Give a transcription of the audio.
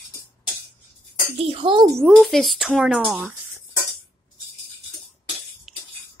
The whole roof is torn off.